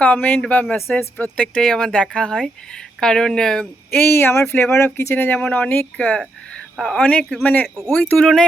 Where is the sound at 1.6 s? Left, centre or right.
Centre.